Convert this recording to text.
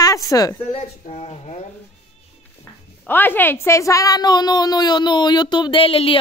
Graça. Celeste. Ó, gente, vocês vão lá no YouTube dele ali,